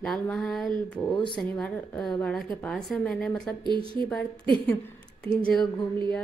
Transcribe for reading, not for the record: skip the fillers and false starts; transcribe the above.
लाल महल वो शनिवार वाड़ा के पास है। मैंने मतलब एक ही बार तीन जगह घूम लिया।